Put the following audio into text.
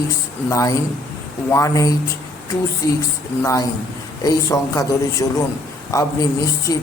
6918269 এই সংখ্যা ধরে চলুন, আপনি নিশ্চিত।